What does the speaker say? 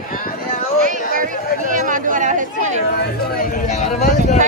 I ain't worried. Me and my daughter out here swimming.